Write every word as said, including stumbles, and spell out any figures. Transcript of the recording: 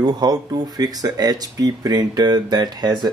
How to fix a H P printer that has